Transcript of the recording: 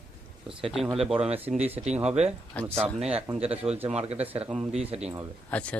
তো সেটিং হলে বড় মেশিন দিয়ে সেটিং হবে, কোনো চাপ নেই। এখন যেটা চলছে মার্কেটে সেরকম দিয়েই সেটিং হবে। আচ্ছা।